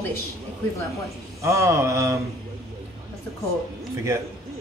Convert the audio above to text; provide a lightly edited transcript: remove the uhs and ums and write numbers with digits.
English equivalent. What? Oh, What's it called? Forget.